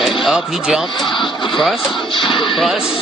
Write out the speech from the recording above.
Up, he jumped. Crush. Crush.